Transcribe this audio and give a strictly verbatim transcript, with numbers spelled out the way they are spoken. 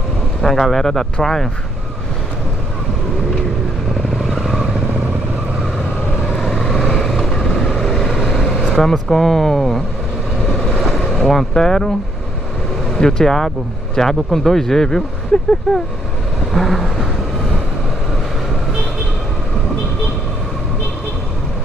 Com a galera da Triumph. Estamos com o Antero e o Thiago. Thiago com dois G, viu?